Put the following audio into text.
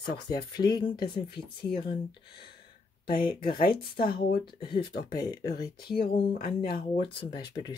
Ist auch sehr pflegend, desinfizierend. Bei gereizter Haut hilft auch bei Irritierungen an der Haut, zum Beispiel durch